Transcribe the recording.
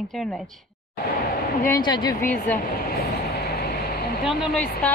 Internet. Gente, a divisa. Entrando no estado.